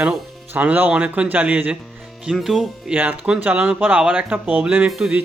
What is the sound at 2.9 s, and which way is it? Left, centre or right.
Speech, centre.